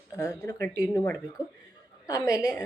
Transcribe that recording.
ಅದನ್ನು ಕಂಟಿನ್ಯೂ ಮಾಡಬೇಕು. ಆಮೇಲೆ.